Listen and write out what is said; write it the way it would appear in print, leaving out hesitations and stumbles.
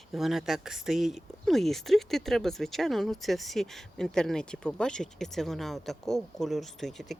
І вона так стоїть, ну, її стригти треба, звичайно, ну це всі в інтернеті побачать, і це вона отакого кольору стоїть.